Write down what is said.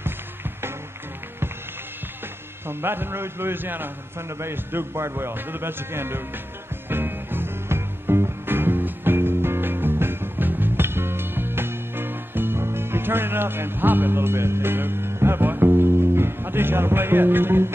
From Baton Rouge, Louisiana, and Fender bass, Duke Bardwell. Do the best you can, Duke. You turn it up and pop it a little bit, hey, Duke. Attaboy. I'll teach you how to play yet.